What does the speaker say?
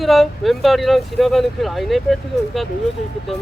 랑 왼발이랑 지나가는 그 라인에 배트가 놓여져 있기 때문에.